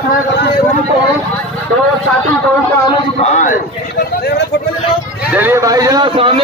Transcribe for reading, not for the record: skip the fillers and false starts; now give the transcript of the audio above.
तो starting point आने की। चलिए भाई जरा सामने।